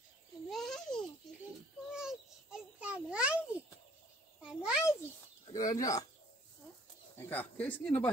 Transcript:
Ele tá grande? Tá grande? Tá grande já. Vem cá. Que é isso aqui na barriga?